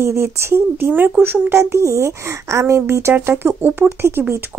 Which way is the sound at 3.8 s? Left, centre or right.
Right.